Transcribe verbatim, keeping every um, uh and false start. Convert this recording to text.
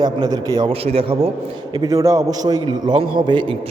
আপনাদেরকে অবশ্যই দেখাবো। এই ভিডিওটা অবশ্যই লং হবে, একটু।